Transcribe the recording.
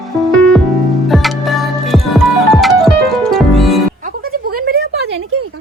কাকুর কাছে বুগেনভেলিয়া পাওয়া যায় নাকি?